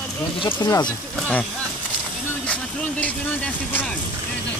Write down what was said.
Deja filmează. Binom de pătrundere, binom de asigurare.